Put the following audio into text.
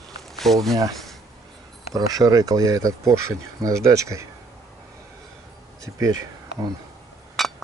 Полдня прошарыкал я этот поршень наждачкой. Теперь он.